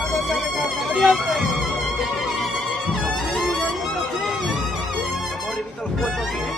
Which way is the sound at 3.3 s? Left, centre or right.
Centre.